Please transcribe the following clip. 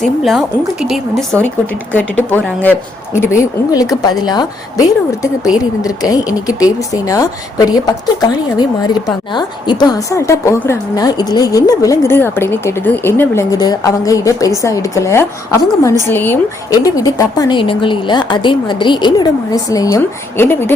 சிம்பிளா உங்ககிட்டே வந்து சாரி கேட்டுட்டு போறாங்க. இதுவே உங்களுக்கு பதிலா வேற ஒருத்தங்க பேர் இருந்திருக்க இன்னைக்கு தேவசேனா பெரிய பக்த காளியாவே மாறி இருப்பாங்கன்னா இப்போ அசால்ட்டா போகிறாங்கன்னா இதுல என்ன விளங்குது அப்படின்னு கேட்டது, என்ன விளங்குது? அவங்க இதை பெருசா எடுக்கல. அவங்க மனசுலயும் எந்த வித தப்பான எண்ணங்களும் இல்லை. அதே மாதிரி என்னோட மனசுலயும் எந்த வித